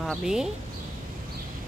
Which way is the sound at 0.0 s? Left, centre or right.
Centre.